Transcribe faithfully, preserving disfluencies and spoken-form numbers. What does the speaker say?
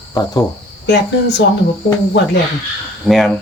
ปะโท แปดหนึ่งสองนี่บ่ปู่งวดแรกนี่ แม่น